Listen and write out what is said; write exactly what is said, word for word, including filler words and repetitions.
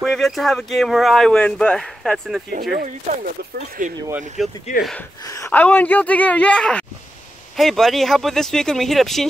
We have yet to have a game where I win, but that's in the future. No, you're talking about the first game you won, Guilty Gear. I won Guilty Gear, yeah! Hey buddy, how about this weekend we hit up Shin?